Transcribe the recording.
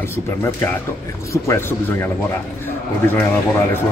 Al supermercato. Ecco, su questo bisogna lavorare. Poi bisogna lavorare sulla